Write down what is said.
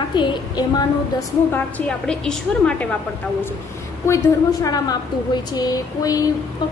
કે એમાંનો દસમો ભાગ છે એ આપણે ઈશ્વર માટે વાપરતા હોય છે. કોઈ ધર્મશાળામાં આપતું હોય છે, કોઈ.